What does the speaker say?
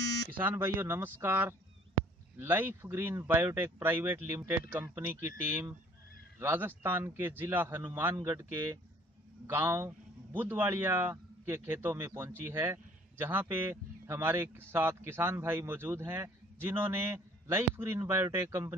किसान भाइयों नमस्कार। Life Green Biotech Private Limited company की टीम राजस्थान के जिला हनुमानगढ़ के गांव बुधवालिया के खेतों में पहुंची है, जहां पे हमारे साथ किसान भाई मौजूद हैं जिन्होंने life green biotech company.